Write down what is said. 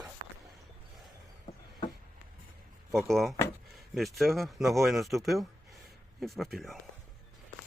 Поклав. Без цього ногою наступив і пропіляв.